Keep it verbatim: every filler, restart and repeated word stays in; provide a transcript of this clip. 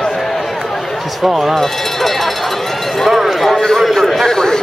She's falling off. Third, Morgan Richards, Hickory.